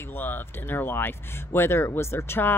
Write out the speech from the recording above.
Loved in their life, whether it was their child.